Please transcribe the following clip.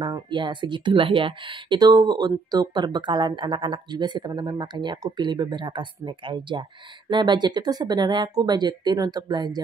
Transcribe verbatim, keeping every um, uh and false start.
Ya segitulah ya. Itu untuk perbekalan anak-anak juga sih teman-teman, makanya aku pilih beberapa snack aja. Nah, budget itu sebenarnya aku budgetin untuk belanja.